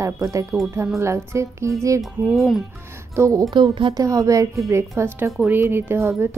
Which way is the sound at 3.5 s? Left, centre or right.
Right.